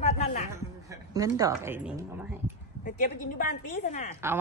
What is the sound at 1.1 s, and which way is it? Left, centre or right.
Speech, centre.